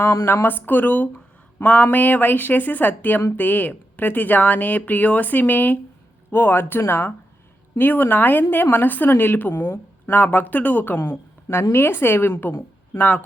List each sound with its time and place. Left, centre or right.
0.0 s speech: left
0.4 s a woman's voice: left